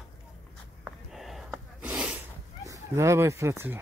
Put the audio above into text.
Dawaj, Fracyla.